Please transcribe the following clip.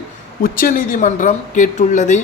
உச்சநீதிமன்றம் கேட்டுள்ளது.